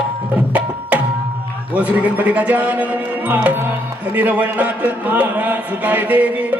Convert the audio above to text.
ओ श्री गणपती गजानन धनी रवळनाथ महाराज सुकाय देवी.